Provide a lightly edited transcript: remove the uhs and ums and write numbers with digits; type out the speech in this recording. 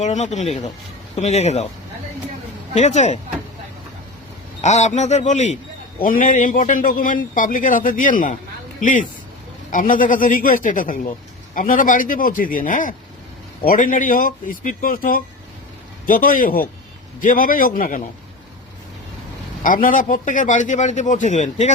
করো না, তুমি রেখে দাও, তুমি রেখে দাও, ঠিক আছে? আর আপনাদের বলি, অন্যের ইম্পর্টেন্ট ডকুমেন্ট পাবলিকের হাতে দিয়েন না প্লিজ। আপনাদের কাছে রিকোয়েস্ট এটা থাকলো, আপনারা বাড়িতে পৌঁছে দিয়েন। হ্যাঁ, অর্ডিনারি হোক, স্পিড পোস্ট হোক, যতই হোক, যেভাবেই হোক না কেন, আপনারা প্রত্যেকের বাড়িতে বাড়িতে পৌঁছে দেবেন, ঠিক আছে?